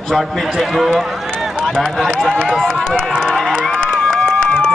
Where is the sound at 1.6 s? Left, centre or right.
Centre.